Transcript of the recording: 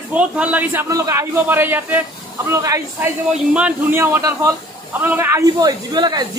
বহুত ভাল লাগিছে, আপোনালোকে আহিব পাৰে ইয়াতে, আপোনালোকে আহি চাই যাব, ইমান ধুনীয়া ৱাটাৰফল। আপোনালোকে আহিবই, যিবিলাক।